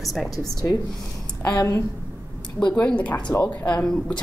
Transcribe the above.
Perspectives too. We're growing the catalogue.